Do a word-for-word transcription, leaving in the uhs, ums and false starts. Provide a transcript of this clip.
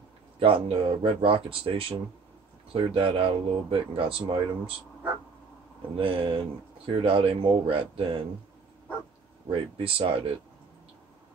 Got in the Red Rocket Station, cleared that out a little bit and got some items. And then cleared out a mole rat den right beside it.